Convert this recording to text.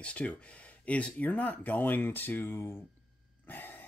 Too, is you're not going to...